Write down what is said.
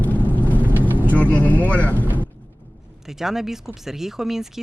Чорного моря. Тетяна Біскуп, Сергій Хомінський.